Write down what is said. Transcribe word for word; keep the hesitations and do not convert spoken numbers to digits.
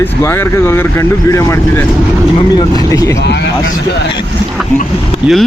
ಗೋಗರ್ಕ ಗೋಗರ್ಕೊಂಡು video ಮಾಡ್ತಿದ್ದೆ. Mummy. ಎಲ್ಲಿ?